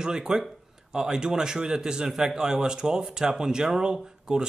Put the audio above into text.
Really quick, I do want to show you that this is in fact iOS 12. Tap on General, go to